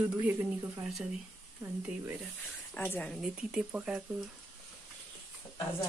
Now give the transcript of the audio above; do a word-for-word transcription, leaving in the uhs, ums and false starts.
दुखेको निको पार्छ अरे, अनि त्यही भएर आज हामीले तिते पकाएको। आज।